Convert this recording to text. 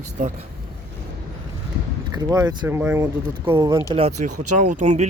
Ось так. Відкривається, маємо додаткову вентиляцію, хоча в автомобілі.